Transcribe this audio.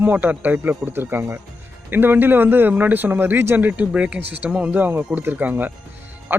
Motor டைப்பில் கொடுத்துருக்காங்க. இந்த வண்டியில் வந்து முன்னாடி சொன்ன மாதிரி ரீஜென்ரேட்டிவ் பிரேக்கிங் சிஸ்டமும் வந்து அவங்க கொடுத்துருக்காங்க.